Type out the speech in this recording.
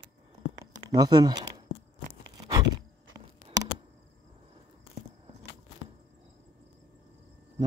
Nothing.